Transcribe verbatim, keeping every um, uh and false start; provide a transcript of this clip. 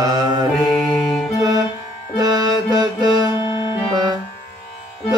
Re, da, da, da, da, pa.